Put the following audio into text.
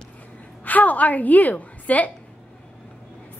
How are you? Sit.